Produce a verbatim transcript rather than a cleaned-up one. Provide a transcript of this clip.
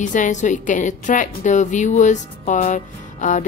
Design so it can attract the viewers or uh, the.